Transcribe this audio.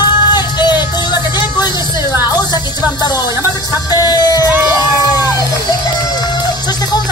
い、というわけで声の出演は大崎一番太郎、山口勝平。そして今回。